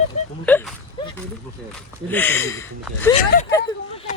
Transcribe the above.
ಕುಂಬಳಕಾಯಿ.